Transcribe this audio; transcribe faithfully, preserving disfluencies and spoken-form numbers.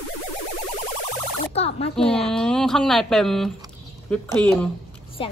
กรอบมากเลยอ่ะ ข้างในเป็น วิปครีม